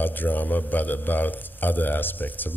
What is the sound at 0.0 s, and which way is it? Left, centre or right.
A man's voice, left.